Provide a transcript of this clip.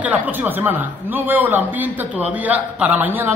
Que la próxima semana no veo el ambiente todavía para mañana.